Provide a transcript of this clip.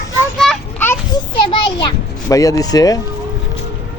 ভাইয়া দিছে।